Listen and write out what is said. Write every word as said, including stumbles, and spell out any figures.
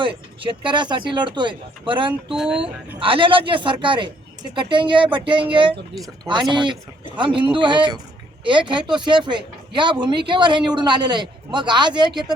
शेतकऱ्यासाठी लढतोय, परंतु आलेलं जे सरकार आहे ते कटेंगे बटेंगे आणि हम हिंदू है, एक है तो सेफ है या भूमिकेवर हे निवडून आलेलं आहे. मग आज एक आहे तर.